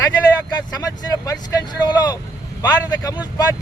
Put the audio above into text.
ప్రజల యొక్క సమస్యలు పరిష్కరించడంలో భారత కమ్యూనిస్ట్ పార్టీ.